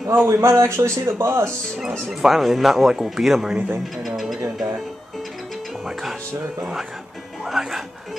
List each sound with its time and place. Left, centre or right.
0.0 s speech: right
0.3 s speech: right
2.2 s speech: centre
3.5 s speech: right
4.0 s speech: centre
7.4 s speech: centre